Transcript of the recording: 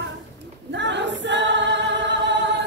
Nang sa.